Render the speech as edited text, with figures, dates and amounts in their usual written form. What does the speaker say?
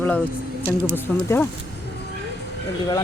இவ்வளோ சங்கு புஷ்பம் பற்றியா எப்படி?